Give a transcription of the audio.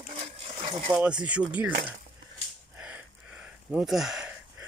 Попалась еще гильза. Ну это.